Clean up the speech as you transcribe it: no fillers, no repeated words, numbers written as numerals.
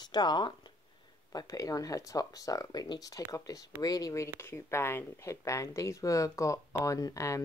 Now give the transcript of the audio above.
Start by putting on her top. So we need to take off this really, really cute headband. These were got on